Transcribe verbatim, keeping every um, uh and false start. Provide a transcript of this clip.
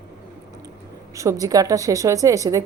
সবজি কাটা শেষ হয়েছে, এসে দেখ।